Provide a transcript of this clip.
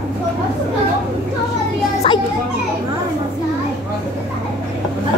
Sai.